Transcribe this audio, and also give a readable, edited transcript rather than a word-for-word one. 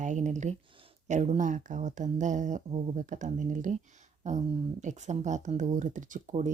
ಆಗಿನಿಲ್ಲ ರೀ. ಎರಡೂ ಆಕಾವತ್ತಂದು ಹೋಗ್ಬೇಕಂತಂದೇನಿಲ್ಲ ರೀ. ಎಕ್ಸಂಬ ಅಂತಂದು ಊರು ಐತ್ರಿ ಚಿಕ್ಕೋಡಿ.